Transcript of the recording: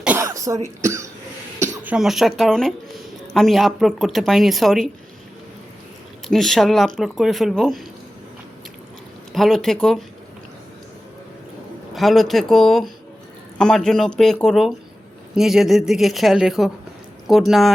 Sorry, সমস্যার কারণে আমি আপলোড করতে পারিনি, সরি। ইনশাল্লাহ আপলোড করে ফেলবো। ভালো থেকো, ভালো থেকো, আমার জন্য প্রে করো, নিজেদের দিকে খেয়াল রেখো। Good night.